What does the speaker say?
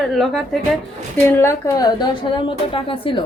Locker থেকে 3,10,000 মতো টাকা ছিল।